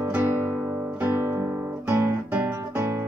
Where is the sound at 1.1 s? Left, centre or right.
Right.